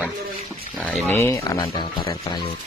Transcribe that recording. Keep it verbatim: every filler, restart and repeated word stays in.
Nah, ini Ananda Farel Prayoga.